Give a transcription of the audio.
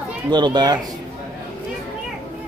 Little bass.